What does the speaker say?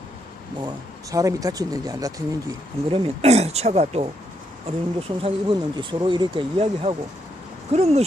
뭐 사람이 다쳤는지 안 다쳤는지, 안 그러면 차가 또 어느 정도 손상 입었는지 서로 이렇게 이야기하고 그런 것이.